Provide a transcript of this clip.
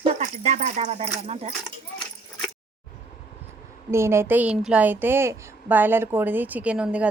నేనైతే ఇంట్లో అయితే బాయిలర్ కోడిది చికెన్ ఉంది కదా.